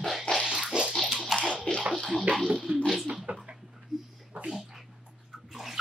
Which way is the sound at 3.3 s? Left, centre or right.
Right.